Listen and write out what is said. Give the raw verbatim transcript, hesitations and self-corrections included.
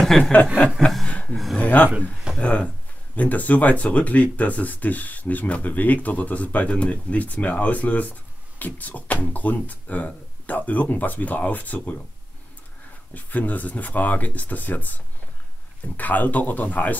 Naja, äh, wenn das so weit zurückliegt, dass es dich nicht mehr bewegt oder dass es bei dir nichts mehr auslöst, gibt es auch keinen Grund, äh, da irgendwas wieder aufzurühren. Ich finde, das ist eine Frage, ist das jetzt ein kalter oder ein heißer